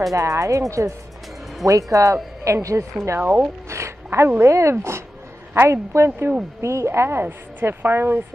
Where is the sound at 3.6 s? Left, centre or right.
Right.